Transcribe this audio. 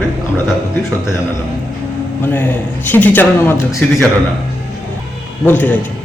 আমরা তার প্রতি শ্রদ্ধা জানালাম। মানে স্মৃতিচারণার মাধ্যমে। স্মৃতিচারণা বলতে চাইছেন।